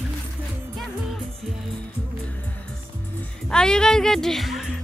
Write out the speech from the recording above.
Get me. Are you guys good?